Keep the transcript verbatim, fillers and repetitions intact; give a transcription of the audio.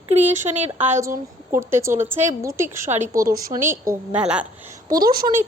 ক্রিয়েশনের আয়োজন করতে চলেছে বুটিক শাড়ি প্রদর্শনী ও মেলার। প্রদর্শনী।